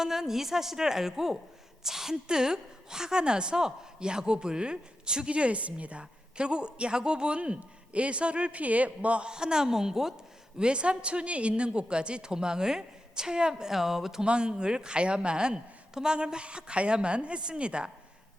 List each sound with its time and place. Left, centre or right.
0.0 s a woman's voice: centre; by 8.6 s right
8.6 s a man's voice: right
9.3 s a woman's voice: centre
10.6 s a woman's voice: right; by 14.2 s centre
14.2 s a woman's voice: right